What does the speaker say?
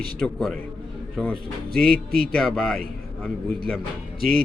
Stroke করে সমস্ত। যে তিতা ভাই, আমি বুঝলাম না, যে।